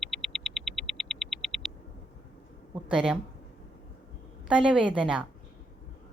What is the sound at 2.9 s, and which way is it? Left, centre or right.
Speech, centre.